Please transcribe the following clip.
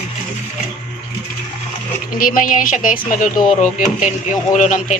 Hindi man yan siya guys madudurog yung ulo ng